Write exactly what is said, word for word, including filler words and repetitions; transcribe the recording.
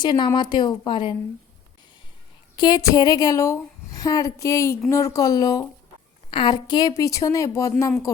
নামাতেও পারেন। কে ছেড়ে গেল আর কে ইগনোর করলো আর কে পিছনে বদনাম।